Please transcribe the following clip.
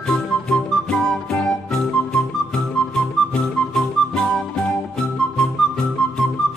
(no speech)